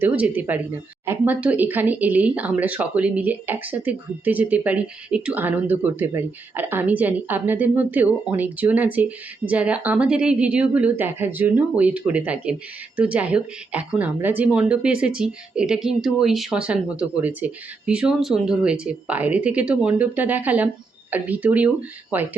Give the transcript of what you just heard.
যেতে পারি না। একমাত্র এখানে এলেই আমরা সকলে মিলে একসাথে ঘুরতে যেতে পারি, একটু আনন্দ করতে পারি। আর আমি জানি আপনাদের মধ্যেও অনেকজন আছে যারা আমাদের এই ভিডিওগুলো দেখার জন্য ওয়েট করে থাকেন। তো যাই হোক, এখন আমরা যে মণ্ডপে এসেছি এটা কিন্তু ওই শ্মশান মতো করেছে, ভীষণ সুন্দর হয়েছে। বাইরে থেকে তো মণ্ডপটা দেখালাম, আর ভিতরেও কয়েকটা।